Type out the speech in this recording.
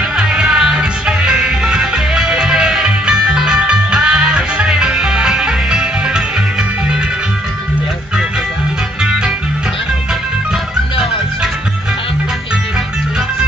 No, it's too complicated and too